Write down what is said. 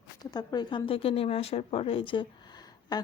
তো তারপর এখান থেকে নেমে আসার পরে এই যে।